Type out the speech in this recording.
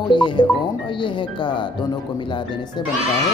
ये है ओम और ये है का, दोनों को मिला देने से बनता है।